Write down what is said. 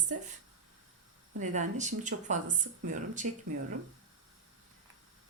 Bu nedenle şimdi çok fazla sıkmıyorum, çekmiyorum.